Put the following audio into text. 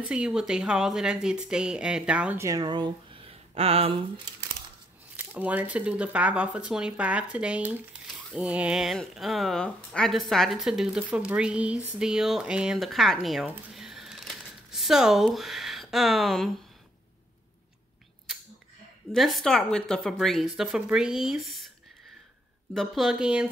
To you with a haul that I did today at Dollar General. I wanted to do the 5 off of 25 today, and I decided to do the Febreze deal and the Cottonelle. So let's start with the Febreze. The Febreze, the plug-in